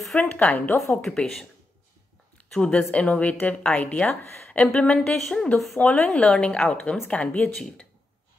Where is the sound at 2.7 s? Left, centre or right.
Left.